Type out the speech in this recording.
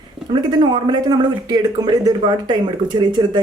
നമ്മൾക്കിത് നോർമലായിട്ട് നമ്മൾ ഉരുട്ടിയെടുക്കുമ്പോൾ ഇത് ഒരുപാട് ടൈം എടുക്കും. ചെറിയ ചെറുതായി.